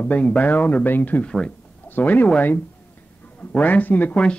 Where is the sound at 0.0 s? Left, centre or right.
Left.